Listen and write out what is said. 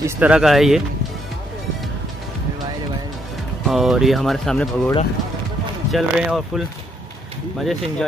इस तरह का है ये। और ये हमारे सामने भगोड़ा चल रहे हैं और फुल मज़े से एंजॉय।